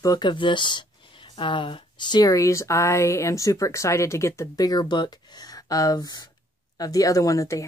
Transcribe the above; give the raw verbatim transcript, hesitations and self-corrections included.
Book of this uh, series. I am super excited to get the bigger book of, of the other one that they